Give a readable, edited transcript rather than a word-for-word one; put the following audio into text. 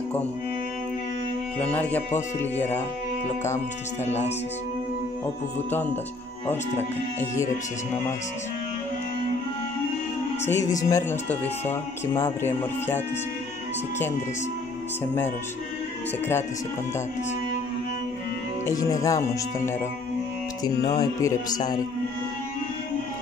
Ακόμα. Κλονάρια πόθου λυγερά, πλοκάμους της θαλάσσης, όπου βουτώντας όστρακα εγύρεψες να μάσεις. Σε είδη σμέρνα στο βυθό κι η μαύρη εμορφιά της σε κέντρισε, σε μέρωσε, σε κράτησε κοντά της. Έγινε γάμος στο νερό, πτηνό επήρε ψάρι.